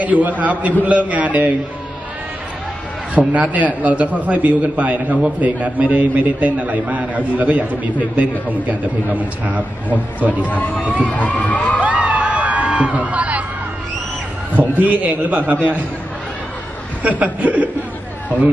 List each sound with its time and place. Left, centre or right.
0.0 s a man's voice: right
3.2 s a man's voice: right
10.4 s crowd: left
11.8 s a sound: right
14.6 s a man's voice: right
17.0 s a man's voice: right